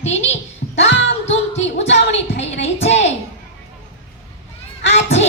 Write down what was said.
તેની ધામધૂમથી ઉજવણી થઈ રહી છે. આ છે.